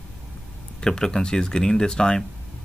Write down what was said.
Cryptocurrency is green this time.